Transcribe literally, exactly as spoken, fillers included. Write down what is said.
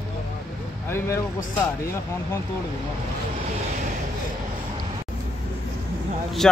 अभी मेरे को गुस्सा आ रही है, मैं फोन फोन तोड़ दूंगा।